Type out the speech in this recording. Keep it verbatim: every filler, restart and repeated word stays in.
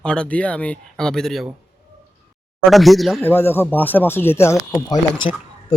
Order দিয়ে আমি একবার ভেতরে যাবো। অর্ডার দিয়ে দিলাম। এবার দেখো বাসে বাসে যেতে হবে, খুব ভয় লাগছে। তো।